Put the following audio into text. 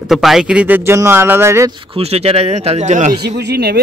তো পাইকারিদের জন্য আলাদা রেট, খুচরো যারা তাদের জন্য বেশি বুঝি নেবে।